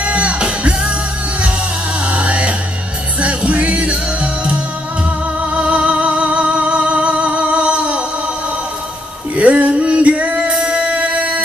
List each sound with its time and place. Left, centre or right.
0.0 s music: right
2.0 s music: right
9.4 s music: right